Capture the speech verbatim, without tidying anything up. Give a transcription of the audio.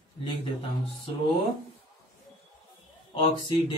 लिख देता हूं, स्लो ऑक्सीडेशन।